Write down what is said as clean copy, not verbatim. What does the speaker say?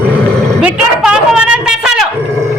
బిట్టుడు పాపం దశలు.